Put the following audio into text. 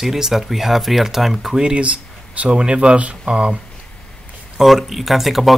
Series that we have real-time queries. So whenever, or you can think about